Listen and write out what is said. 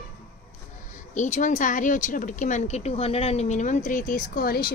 Each one sari వచ్చేటప్పటికి మనకి 200 అండి. మినిమం 3 తీసుకోవాలి.